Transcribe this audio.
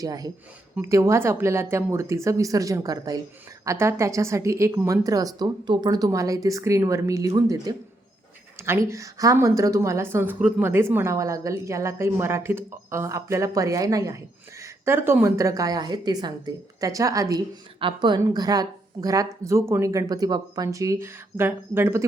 आहे, तेव्हाच आपल्याला त्या मूर्तीचं विसर्जन करता येईल. आता त्याच्यासाठी एक मंत्र असतो, तो पण तुम्हाला इथे स्क्रीनवर मी लिहून देते आणि हा मंत्र तुम्हाला संस्कृतमध्येच म्हणावा लागेल, याला काही मराठीत आपल्याला पर्याय नाही आहे. तर तो मंत्र काय आहे ते सांगते. त्याच्या आधी आपण घरात जो कोणी गणपती बाप्पांची गणपती.